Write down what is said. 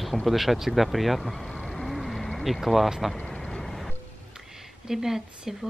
Подышать всегда приятно и классно. Ребят, сегодня.